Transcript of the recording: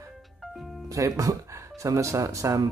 Saya sama.